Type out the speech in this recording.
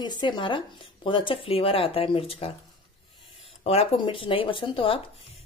इससे हमारा बहुत अच्छा फ्लेवर आता है मिर्च का। और आपको मिर्च नहीं पसंद तो आप